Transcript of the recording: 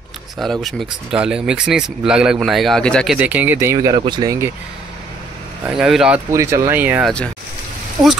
सारा कुछ मिक्स डालेंगे, मिक्स नहीं अलग अलग बनाएगा। आगे जाके देखेंगे, दही वगैरह कुछ लेंगे। आएंगे, अभी रात पूरी चलना ही है आज। उस।